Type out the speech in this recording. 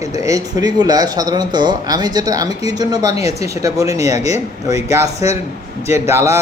কিন্তু এই ছুরিগুলা সাধারণত আমি কী জন্য বানিয়েছি সেটা বলিনি আগে। ওই গাছের যে ডালা।